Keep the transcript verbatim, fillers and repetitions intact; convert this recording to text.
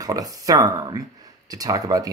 Called a therm to talk about the